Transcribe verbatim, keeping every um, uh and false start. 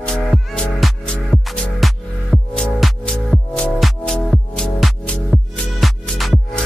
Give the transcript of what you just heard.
(no speech)